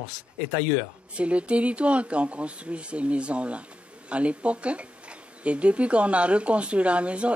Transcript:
Est ailleurs. C'est le territoire qui a construit ces maisons-là, à l'époque, hein. Et depuis qu'on a reconstruit la maison,